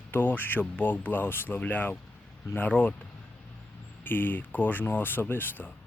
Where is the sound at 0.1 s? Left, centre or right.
Left.